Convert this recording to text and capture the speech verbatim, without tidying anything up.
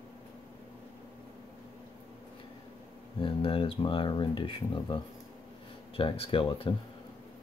And that is my rendition of a Jack Skellington.